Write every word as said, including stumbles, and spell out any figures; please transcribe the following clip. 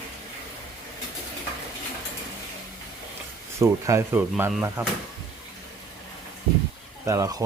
สูตรใครสูตรมันนะครับ แต่ละคน